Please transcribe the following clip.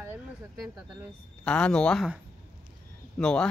Unos 70 tal vez. Ah, no baja. No baja.